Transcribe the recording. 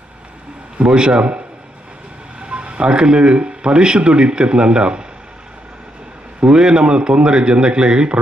ಬಹುಶಃ ಆಕಲು ಪರಿಶುದ್ಧುಡಿತ್ತಿರ್ನಂಡ ಹೂವೇ ನಮ್ಮ ತೊಂದರೆ ಜನಕ್ಲೆ.